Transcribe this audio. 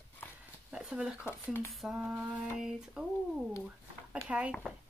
Let's have a look what's inside. Oh, okay.